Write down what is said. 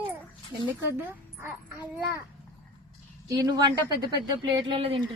ఎందుకొద్దు? ఈ నువ్వంట పెద్ద పెద్ద ప్లేట్లలో తింటున్నావు.